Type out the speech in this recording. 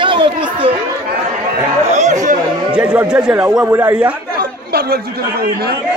Djèdjè, w ap djèdjè la, ou wè Bodari a?